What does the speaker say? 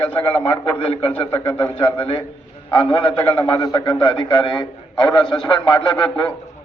ಕೆಲಸಗಳನ್ನ ಮಾಡ್ಕೊಡ್ದೆ ಇಲ್ಲಿ ಕಳ್ಸಿರ್ತಕ್ಕಂಥ ವಿಚಾರದಲ್ಲಿ ಆ ನ್ಯೂನತೆಗಳನ್ನ ಮಾಡಿರ್ತಕ್ಕಂಥ ಅಧಿಕಾರಿ ಅವರ ಸಸ್ಪೆಂಡ್ ಮಾಡಲೇಬೇಕು.